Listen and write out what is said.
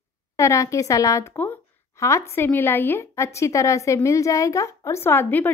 तरह के सलाद को हाथ से मिलाइए, अच्छी तरह से मिल जाएगा और स्वाद भी बढ़िया।